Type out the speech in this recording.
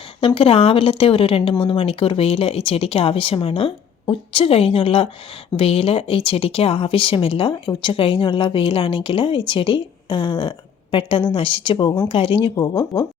നമുക്ക് രാവിലത്തെ ഒരു 2-3 മണിക്കൂർ വെയിൽ ഈ ചെടിക്ക് ആവശ്യമാണ്. ഉച്ച കഴിഞ്ഞുള്ള വെയിൽ ഈ ചെടിക്ക് ആവശ്യമില്ല. ഉച്ച കഴിഞ്ഞുള്ള വെയിലാണെങ്കിൽ ഈ ചെടി പെട്ടെന്ന് നശിച്ചു പോകും, കരിഞ്ഞു പോകും.